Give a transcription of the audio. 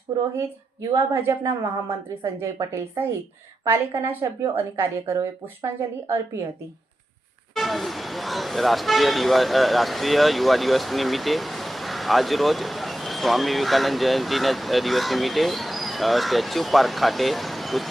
પુરોહિત, યુવા ભાજપના મહામંત્રી સંજય પટેલ સહિત પાલિકાના સભ્યો અને કાર્યકરોએ પુષ્પાંજલિ અર્પી હતી. રાષ્ટ્રીય યુવા દિવસ નિમિત્તે આજરોજ સ્વામી વિવેકાનંદ જયંતિના દિવસ નિમિત્તે સ્ટેચ્યુ પાર્ક ખાતે.